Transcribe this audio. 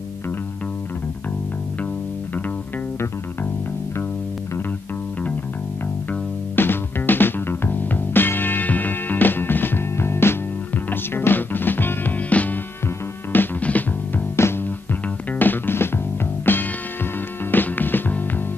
(no speech)